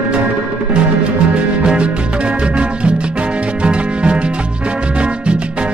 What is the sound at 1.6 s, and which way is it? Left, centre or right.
Music, right.